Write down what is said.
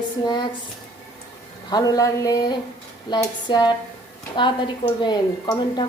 Snacks ভালো লাগলে like share তাড়াতাড়ি করবেন, কমেন্টটা।